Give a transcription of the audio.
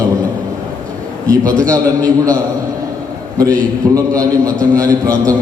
ఉన్నాయి. ఈ పథకాలన్నీ కూడా మరి కులం కానీ మతం కానీ ప్రాంతం.